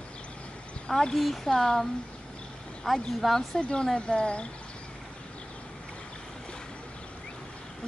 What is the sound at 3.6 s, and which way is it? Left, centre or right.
Speech, left.